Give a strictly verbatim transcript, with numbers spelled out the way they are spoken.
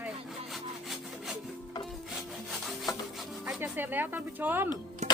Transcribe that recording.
ใกล้จะเสร็จแล้วท่านผู้ชม